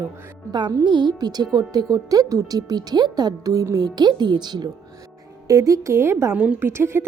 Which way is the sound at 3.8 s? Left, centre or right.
Right.